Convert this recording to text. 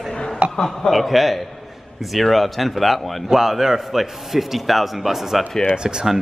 Okay. 0 out of 10 for that one. Wow, there are like 50,000 buses up here. 600.